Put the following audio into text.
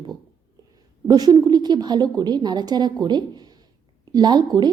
রসুনগুলিকে ভালো করে নাড়াচাড়া করে লাল করে।